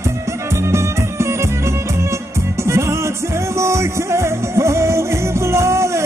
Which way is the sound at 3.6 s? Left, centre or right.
Right.